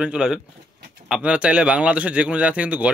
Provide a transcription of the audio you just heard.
চলে আসবেন। আপনারা চাইলে বাংলাদেশের যে কোনো জায়গা থেকে কিন্তু ঘরে।